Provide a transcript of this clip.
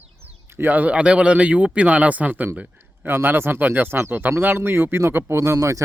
അതേപോലെ തന്നെ UP നാലാം സ്ഥാനത്തുണ്ട്. നാലാം സ്ഥാനത്തോ അഞ്ചാം സ്ഥാനത്തോ. തമിഴ്നാട്ടിൽ നിന്ന് UP നിന്നൊക്കെ പോകുന്നതെന്ന് വെച്ചാൽ.